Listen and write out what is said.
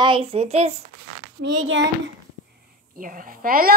Guys, it is me again, your fellow.